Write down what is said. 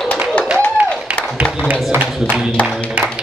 Thank you guys so much for being here.